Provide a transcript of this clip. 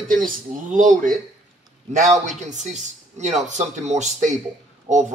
Everything is loaded. Now we can see, you know, something more stable.